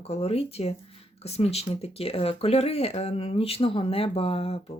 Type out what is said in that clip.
Колориті, космічні такі кольори нічного неба.